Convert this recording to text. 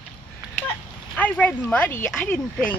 But I read muddy. I didn't think.